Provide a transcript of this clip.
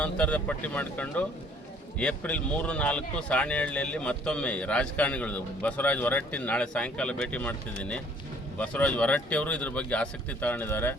ನಂತರದ ಪಟ್ಟಿ ಮಾಡ್ಕೊಂಡು ಏಪ್ರಿಲ್ 3, 4 ಸಾಣೆಹಳ್ಳಿಯಲ್ಲಿ ಮತ್ತೊಮ್ಮೆ ರಾಜಕಾರಣಿಗಳು ಬಸವರಾಜ್ ಹೊರಟ್ಟಿ ನಾಳೆ ಸಾಯಂಕಾಲ ಭೇಟಿ ಮಾಡ್ತಿದ್ದೀನಿ. ಬಸವರಾಜ್ ಹೊರಟ್ಟಿಯವರು ಇದ್ರ ಬಗ್ಗೆ ಆಸಕ್ತಿ ತಗೊಂಡಿದ್ದಾರೆ.